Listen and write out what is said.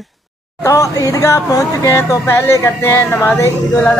तो ईदगाह पहुंच चुके हैं, तो पहले करते हैं नमाज ईद उल।